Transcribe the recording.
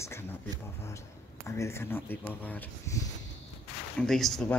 Cannot be bothered. I really cannot be bothered. At least the weather.